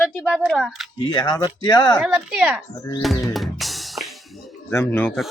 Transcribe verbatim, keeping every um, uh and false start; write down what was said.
বাজার। কি এক হাজার টিয়া? এক হাজার টিয়া। আরে যেমন।